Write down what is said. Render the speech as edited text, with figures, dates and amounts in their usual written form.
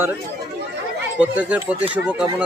প্রত্যেকের প্রতি শুভকামনা।